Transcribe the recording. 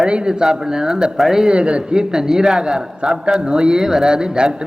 பழையது சாப்பிடலன்னா அந்த பழைய இருக்கிற தீர்த்த நீராகாரம் சாப்பிட்டா நோயே வராது, டாக்டர்.